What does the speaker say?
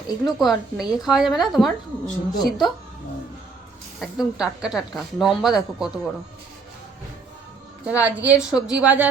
এগুলো ইয়ে খাওয়া যাবে না তোমার সিদ্ধ, একদম টাটকা টাটকা, লম্বা দেখো কত বড়। চলো আজকের সবজি বাজার।